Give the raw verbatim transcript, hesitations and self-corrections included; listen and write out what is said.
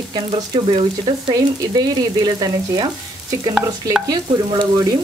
Chicken breast ഉപയോഗിച്ചിട്ട് same ഇതേ രീതിയിൽ തന്നെ ചെയ്യാം. ചിക്കൻ ബ്രസ്റ്റിലേക്ക് കുരുമുളക് പൊടിയും